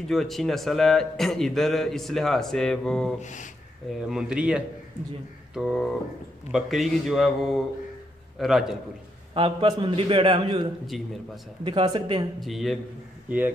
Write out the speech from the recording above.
जो अच्छी नस्ल है इधर इस लिहाज से वो मुंदरी है जी। तो बकरी की जो है वो राजनपुरी। आपके पास मुंदरी भेड़ है मौजूद? जी मेरे पास है। दिखा सकते हैं? जी ये।